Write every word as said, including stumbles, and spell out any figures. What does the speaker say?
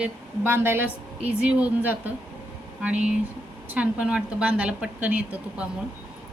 बांधायला इझी होऊन जातं आणि छान पण वाटतं बांधायला, पटकन येतं तुपामुळं.